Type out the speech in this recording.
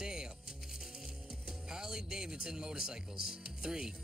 Sale. Harley Davidson motorcycles. 3.